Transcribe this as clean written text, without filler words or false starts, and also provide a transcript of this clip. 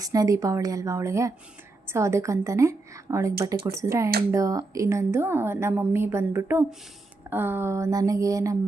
ಫಸ್ಟ್ನೇ ದೀಪಾವಳಿ ಅಲ್ವಾ ಅವಳಿಗೆ, ಸೊ ಅದಕ್ಕಂತಲೇ ಅವಳಿಗೆ ಬಟ್ಟೆ ಕೊಡಿಸಿದ್ರು. ಆ್ಯಂಡ್ ಇನ್ನೊಂದು, ನಮ್ಮ ಮಮ್ಮಿ ಬಂದುಬಿಟ್ಟು ನನಗೆ ನಮ್ಮ.